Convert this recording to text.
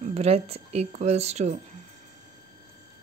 Breath equals to.